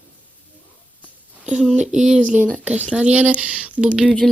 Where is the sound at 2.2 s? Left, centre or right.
Right.